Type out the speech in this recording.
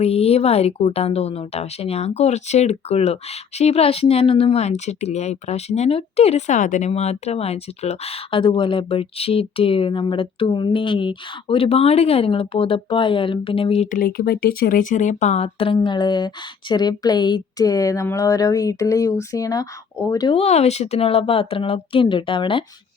വാരിക്കൂട്ടാൻ തോന്നും കേട്ടോ. പക്ഷെ ഞാൻ കുറച്ചേ എടുക്കുള്ളൂ. പക്ഷേ ഈ പ്രാവശ്യം ഞാനൊന്നും വാങ്ങിച്ചിട്ടില്ല. ഈ പ്രാവശ്യം ഞാൻ ഒറ്റ ഒരു സാധനം മാത്രമേ വാങ്ങിച്ചിട്ടുള്ളൂ. അതുപോലെ ബെഡ്ഷീറ്റ്, നമ്മുടെ തുണി, ഒരുപാട് കാര്യങ്ങൾ, പുതപ്പായാലും പിന്നെ വീട്ടിലേക്ക് പറ്റിയ ചെറിയ ചെറിയ പാത്രങ്ങൾ, ചെറിയ പ്ലേറ്റ്, നമ്മളോരോ വീട്ടിൽ യൂസ് ചെയ്യണ ഓരോ ആവശ്യത്തിനുള്ള പാത്രങ്ങളൊക്കെ ഉണ്ട് കേട്ടോ അവിടെ.